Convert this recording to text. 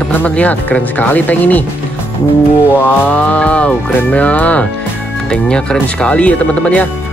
Teman-teman lihat, keren sekali tank ini. Wow, keren ya. Tanknya keren sekali ya teman-teman ya.